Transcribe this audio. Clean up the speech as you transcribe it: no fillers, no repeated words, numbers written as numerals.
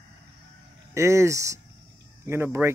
is gonna break.